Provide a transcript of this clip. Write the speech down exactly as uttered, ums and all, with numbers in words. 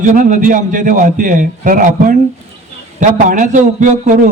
अर्जुना नदी आमच्या इथे वाहती आहे, तर आपण त्या पाण्याचा उपयोग करून.